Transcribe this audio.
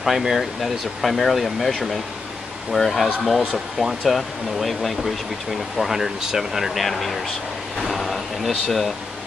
That is primarily a measurement where it has moles of quanta in the wavelength region between the 400 and 700 nanometers. And this